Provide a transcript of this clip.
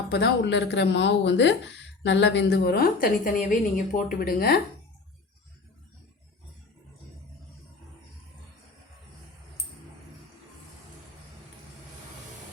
அப்போ தான் உள்ளே இருக்கிற மாவு வந்து நல்லா வெந்து வரும். தனித்தனியாகவே நீங்கள் போட்டு விடுங்க.